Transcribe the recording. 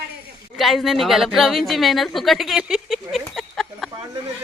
काहीच नाही निघालं. प्रवीणची मेहनत फुकट गेली.